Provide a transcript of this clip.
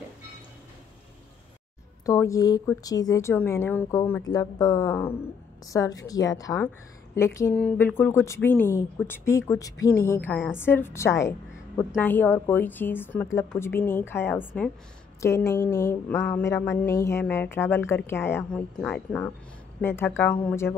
तो ये कुछ चीज़ें जो मैंने उनको मतलब सर्व किया था, लेकिन बिल्कुल कुछ भी नहीं, कुछ भी नहीं खाया, सिर्फ चाय उतना ही, और कोई चीज़ मतलब कुछ भी नहीं खाया उसने कि नहीं नहीं मेरा मन नहीं है, मैं ट्रैवल करके आया हूँ, इतना इतना मैं थका हूँ, मुझे।